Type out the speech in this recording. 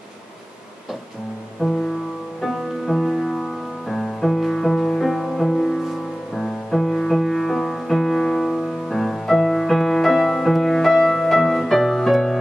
(no speech)